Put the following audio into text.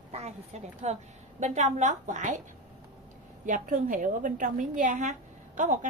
Tay thì sẽ đẹp hơn. Bên trong lót vải dập thương hiệu ở bên trong miếng da ha. Có một căn.